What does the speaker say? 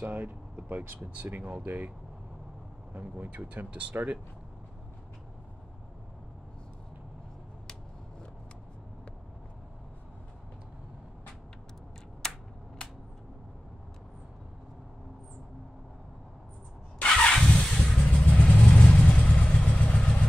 Side, the bike's been sitting all day. I'm going to attempt to start it.